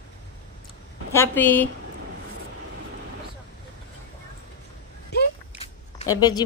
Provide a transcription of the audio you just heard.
Happy. ଏବେ।